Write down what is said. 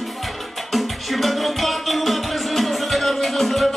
Și pentru toată lumea prezentă să le dea Dumnezeu sănătate.